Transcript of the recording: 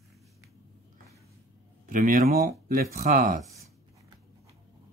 Premièrement, les phrases.